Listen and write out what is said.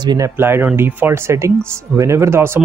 Been applied on default settings. Whenever the Awesome.